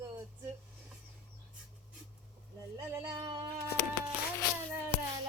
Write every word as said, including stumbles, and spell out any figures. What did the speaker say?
లల్లలలా, లలలలా.